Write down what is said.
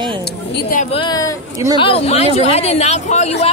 Get that bud. You remember? Oh, mind you, I did not call you out.